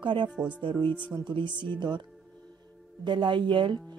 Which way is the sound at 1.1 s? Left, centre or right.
Right.